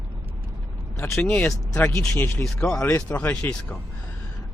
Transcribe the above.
Znaczy nie jest tragicznie ślisko, ale jest trochę ślisko.